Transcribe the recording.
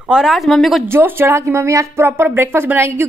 और आज मम्मी को जोश चढ़ा कि मम्मी आज प्रॉपर ब्रेकफास्ट बनाएंगी।